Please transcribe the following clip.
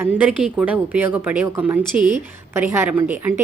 అందరికీ కూడా ఉపయోగపడే ఒక మంచి పరిహారం అండి. అంటే.